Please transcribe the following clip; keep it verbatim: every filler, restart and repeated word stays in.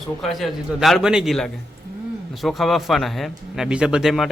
ચોખા છે, હજી તો દાળ બની ગઈ લાગે. ચોખા બાફવાના છે ને બીજા બધા માટે.